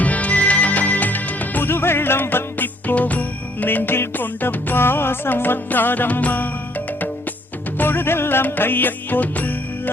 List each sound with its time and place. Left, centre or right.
0.0 s music: left